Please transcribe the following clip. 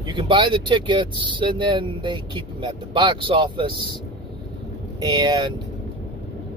You can buy the tickets, and then they keep them at the box office, and